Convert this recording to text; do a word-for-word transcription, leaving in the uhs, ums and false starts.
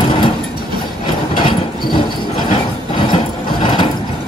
(no speech)